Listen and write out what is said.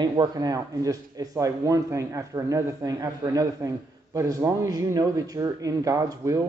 Ain't working out, and just it's like one thing after another thing after another thing. But as long as you know that you're in God's will,